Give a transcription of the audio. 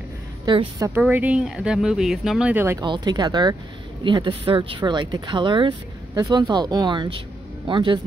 They're separating the movies. Normally they're like all together. You have to search for like the colors. This one's all orange. Orange is